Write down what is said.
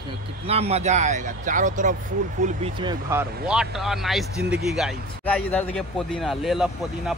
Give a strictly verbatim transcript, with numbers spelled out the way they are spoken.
कितना मजा आएगा। चारों तरफ फूल फूल, बीच में घर। What a nice जिंदगी गाइस। गाइस इधर देखिए पुदीना, ले लो पुदीना।